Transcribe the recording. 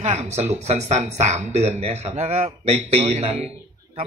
ถามสรุปสั้นๆ 3 เดือนเนี้ยครับ แล้วก็ ในปีนั้น